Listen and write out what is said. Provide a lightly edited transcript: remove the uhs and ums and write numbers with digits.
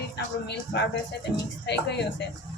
રીતના આપણો milk powder છે તે મિક્સ થઈ ગયો છે.